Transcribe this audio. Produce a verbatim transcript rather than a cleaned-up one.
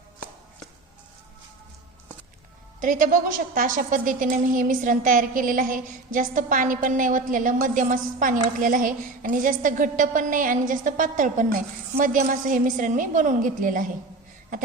तर इथे बघू शकता अशा पद्धतीने मी हे मिश्रण तयार केलेलं आहे. जास्त पाणी पण नाही ओतलेलं, मध्यम असंच पाणी ओतलेलं आहे आणि जास्त घट्ट पण नाही आणि जास्त पातळ पण नाही, मध्यम असं हे मिश्रण मी बनवून घेतलेलं आहे. आता.